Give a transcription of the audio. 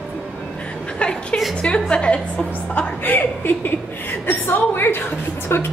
I can't do this. I'm sorry. It's so weird talking to a